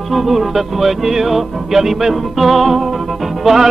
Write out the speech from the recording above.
Su dulce sueño que alimentó.